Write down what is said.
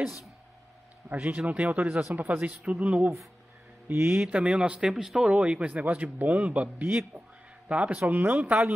A gente não tem autorização para fazer isso tudo novo. E também o nosso tempo estourou aí com esse negócio de bomba, bico, tá, pessoal? Não tá